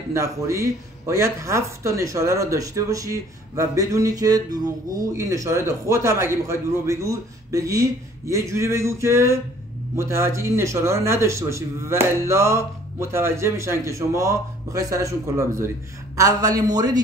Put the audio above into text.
نخوری، باید 7 تا نشانه را داشته باشی و بدونی که دروغگو این نشانه داره. خودت هم اگه می‌خوای دروغ بگی یه جوری بگو که متوجه این نشانه رو نداشته باشی، ولا متوجه می‌شن که شما می‌خوای سرشون کلاه بذاری. اولین موردی.